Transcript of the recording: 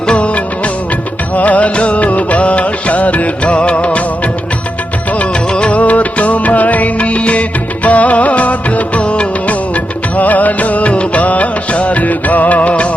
ভালোবাসার ঘর, ও তোমায় নিয়ে বাঁধবো ভালোবাসার ঘর।